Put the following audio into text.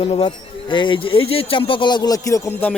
ধন্যবাদ। এই যে চাম্পা কলাগুলো কীরকম দামে?